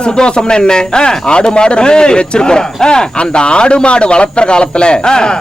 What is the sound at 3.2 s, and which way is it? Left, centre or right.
A man's voice, left.